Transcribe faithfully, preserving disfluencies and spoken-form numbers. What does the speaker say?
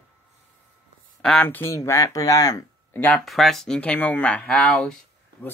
I'm King Rapper. I got Preston came over my house.